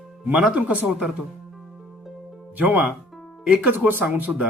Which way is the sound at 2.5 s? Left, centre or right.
Right.